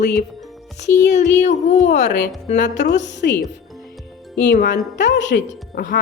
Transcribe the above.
Цілі гори натрусив і вантажить.